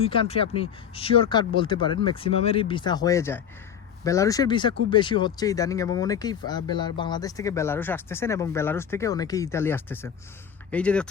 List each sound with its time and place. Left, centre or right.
0.0 s speech: left; by 11.1 s centre